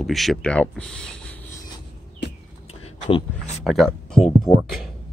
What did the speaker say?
Will be shipped out. I got pulled pork.